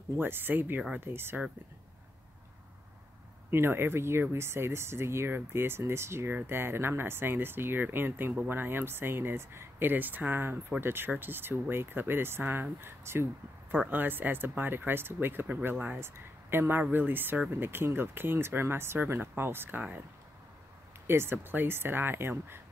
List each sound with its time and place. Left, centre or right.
0.2 s speech: right
3.4 s speech: right
21.1 s speech: right